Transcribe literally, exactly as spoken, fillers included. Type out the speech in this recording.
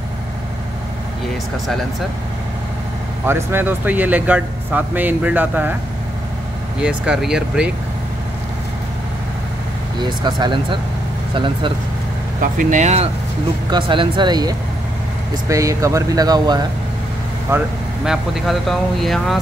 ये इसका साइलेंसर, और इसमें दोस्तों ये लेग गार्ड साथ में इनबिल्ड आता है। ये इसका रियर ब्रेक, ये इसका साइलेंसर। साइलेंसर काफ़ी नया लुक का साइलेंसर है ये, इस पर ये कवर भी लगा हुआ है। और मैं आपको दिखा देता हूँ, यहाँ।